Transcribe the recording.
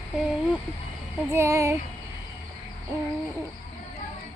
যে।